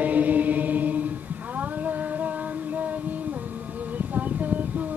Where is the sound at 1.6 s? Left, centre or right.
Right.